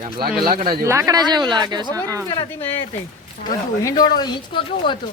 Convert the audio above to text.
આમ લાગે લાકડા જેવું. લાકડા જેવું લાગે છે, હા. પેલા તમે આયા તે બધું હિંડોળો હિંચકો કેવો હતો?